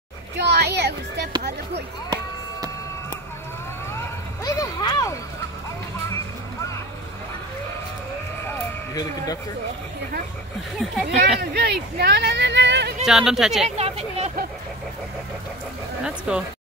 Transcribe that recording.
Dry, I will step on the porcupine. Where's the house? You hear the conductor? Yeah. We are on the really. No, no, no, no, no, no, John, don't touch it. No. That's cool.